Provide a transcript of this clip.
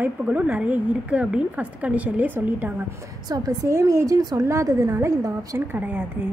வாய்ப்புகளும் நிறைய இருக்குது அப்படின்னு ஃபஸ்ட் கண்டிஷன்லேயே சொல்லிட்டாங்க. ஸோ அப்போ சேம் ஏஜ்னு சொல்லாததுனால இந்த ஆப்ஷன் கிடையாது.